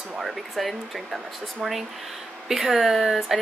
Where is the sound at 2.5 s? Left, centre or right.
Centre.